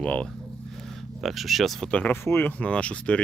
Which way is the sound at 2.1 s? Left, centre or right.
Left.